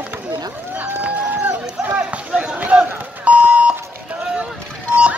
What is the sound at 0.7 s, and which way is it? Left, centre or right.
Speech, right.